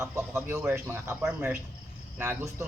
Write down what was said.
Kapwa ko ka-viewers, mga ka-farmers na gusto.